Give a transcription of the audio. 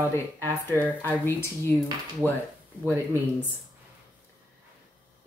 It after I read to you what it means.